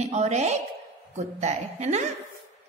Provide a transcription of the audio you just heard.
और एक कुत्ता है, है ना।